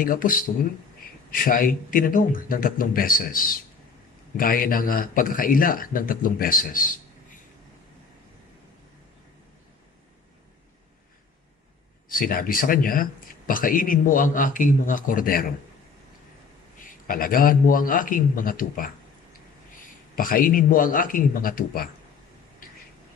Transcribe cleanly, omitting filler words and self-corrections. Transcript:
Apostol, siya ay tinanong ng tatlong beses, gaya ng pagkakaila ng tatlong beses. Sinabi sa kanya, pakainin mo ang aking mga kordero. Alagaan mo ang aking mga tupa. Pakainin mo ang aking mga tupa.